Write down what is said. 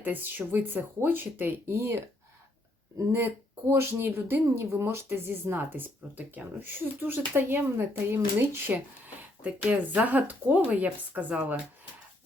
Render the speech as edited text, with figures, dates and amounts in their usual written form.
Що ви це хочете, і не кожній людині ви можете зізнатись про таке. Ну, щось дуже таємне, таємниче, таке загадкове, я б сказала.